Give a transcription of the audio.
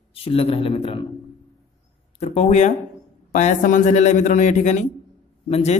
शिल्लक राहिलं मित्रांनो. तर पाहूया, पाया समान झालेला आहे मित्रांनो या ठिकाणी, म्हणजे.